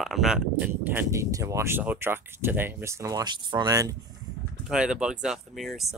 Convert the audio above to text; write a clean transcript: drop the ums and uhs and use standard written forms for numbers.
I'm not intending to wash the whole truck today. I'm just going to wash the front end, probably the bugs off the mirrors.